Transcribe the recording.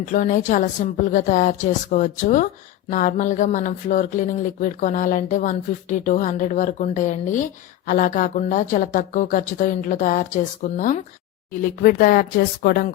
ఇంట్లోనే చాలా సింపుల్గా తయారు చేసుకోవచ్చు. నార్మల్గా మనం floor cleaning liquid కొనాలంటే 150-200 వరకు ఉంటాయండి. అలా కాకుండా చాలా తక్కువ ఖర్చుతో ఇంట్లో తయారు చేసుకుందాం. ఈ లిక్విడ్ తయారు చేసుకోవడం.